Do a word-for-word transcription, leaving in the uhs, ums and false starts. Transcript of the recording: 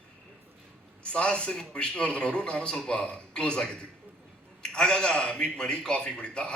ಸಾಹಸ ವಿಷ್ಣುವರ್ಧನ್ ಅವರು ನಾನು ಸ್ವಲ್ಪ ಕ್ಲೋಸ್ ಆಗಿದ್ವಿ. ಆಗಾಗ ಮೀಟ್ ಮಾಡಿ ಕಾಫಿ ಕುಡಿತಾ.